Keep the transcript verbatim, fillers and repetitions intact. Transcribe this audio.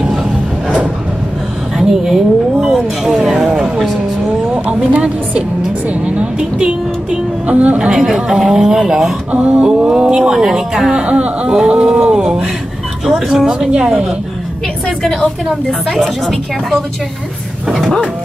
อันนี้ไง โอ้ โอ้อ๋อไม่น่าที่เสียงเสียงอะเนาะ ติ้งติ้งติ้ง เออ อะไรแบบ อ๋อเหรอ อ๋อ โอ้ ที่หอนาฬิกา เออเออเออ โอ้ เพราะมันใหญ่ Okay, so it's gonna open on this side, so just be careful with your hands.